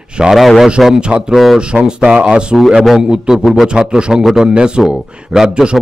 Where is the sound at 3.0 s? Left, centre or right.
Centre.